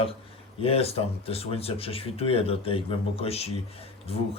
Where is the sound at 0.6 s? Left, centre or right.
Left.